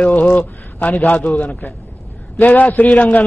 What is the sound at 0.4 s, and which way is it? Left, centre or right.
A man's voice, left.